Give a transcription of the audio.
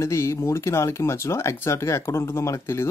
అనేది 3కి 4కి మధ్యలో ఎగ్జాక్ట్గా ఎక్కడ ఉంటుందో మనకు తెలియదు.